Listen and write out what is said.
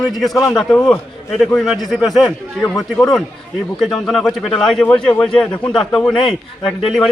জিজ্ঞেস করলাম, ডাক্তারবাবু এটা খুব ইমার্জেন্সি পেশেন্ট, একে ভর্তি করুন, এই বুকে যন্ত্রণা করছে, পেটে লাগছে বলছে। দেখুন ডাক্তারবাবু নেই, এক ডেলিভারি।